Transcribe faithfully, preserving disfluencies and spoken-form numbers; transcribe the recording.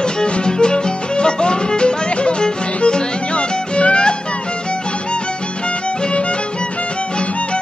Oh, oh, parejo, el señor.